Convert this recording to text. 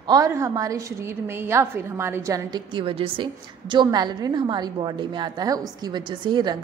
और हमारे शरीर में या फिर हमारे जेनेटिक की वजह से जो मेलानिन हमारी बॉडी में आता है उसकी वजह से ही रंग।